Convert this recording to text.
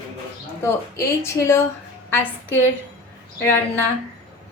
তো এই ছিল আজকের রান্না।